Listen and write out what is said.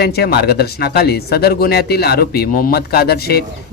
यांच्या मार्गदर्शनाखाली सदर गुन्ह्यातील आरोपी मोहम्मद कादर शेख.